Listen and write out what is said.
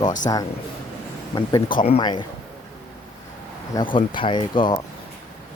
ก่อสร้าง มันเป็นของใหม่ แล้วคนไทยก็